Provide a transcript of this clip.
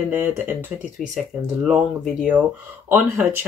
Minute and 23 seconds long video on her channel.